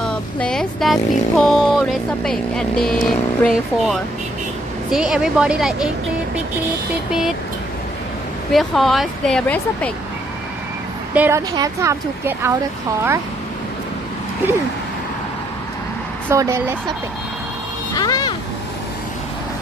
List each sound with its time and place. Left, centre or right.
0.0 s speech: centre
4.9 s speech: centre
7.1 s speech: centre
8.5 s speech: centre
11.1 s speech: centre
16.3 s speech: centre
17.9 s speech: centre